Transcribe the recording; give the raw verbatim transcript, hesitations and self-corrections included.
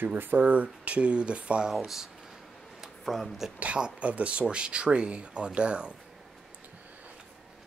To refer to the files from the top of the source tree on down.